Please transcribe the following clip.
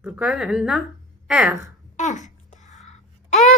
دركا عندنا R. R.